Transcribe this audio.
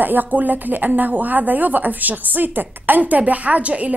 يقول لك لأنه هذا يضعف شخصيتك، أنت بحاجة إلى.